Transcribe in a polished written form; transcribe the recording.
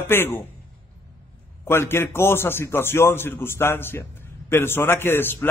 Apego. Cualquier cosa, situación, circunstancia, persona que desplaza.